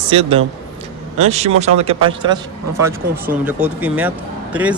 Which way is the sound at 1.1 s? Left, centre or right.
Centre.